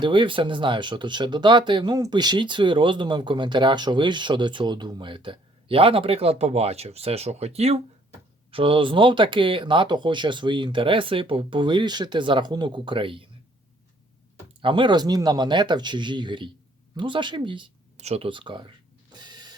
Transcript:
Дивився, не знаю, що тут ще додати. Ну, пишіть свої роздуми в коментарях, що ви щодо цього думаєте. Я, наприклад, побачив все, що хотів, що знов таки НАТО хоче свої інтереси повирішити за рахунок України. А ми розмінна монета в чужій грі. Ну, зашибісь, що тут скажеш.